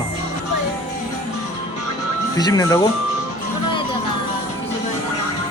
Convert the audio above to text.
뒤집는다고? 끓어야 되나 뒤집어야 되나.